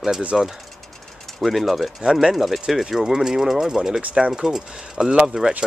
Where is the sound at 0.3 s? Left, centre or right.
Centre.